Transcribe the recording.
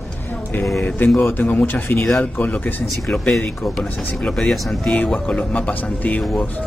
Tengo mucha afinidad con lo que es enciclopédico, con las enciclopedias antiguas, con los mapas antiguos.